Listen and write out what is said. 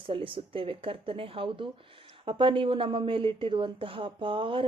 ಸಲ್ಲಿಸುತ್ತೇವೆ ಕರ್ತನೆ. ಹೌದು ಅಪ್ಪ, ನೀವು ನಮ್ಮ ಮೇಲಿಟ್ಟಿರುವಂತಹ ಅಪಾರ.